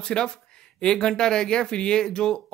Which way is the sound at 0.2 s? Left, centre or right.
Centre.